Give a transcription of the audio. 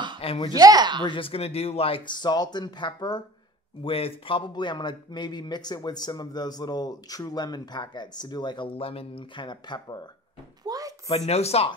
And we're just gonna do like salt and pepper with probably, I'm gonna maybe mix it with some of those little True Lemon packets to do like a lemon kind of pepper. What? But no sauce.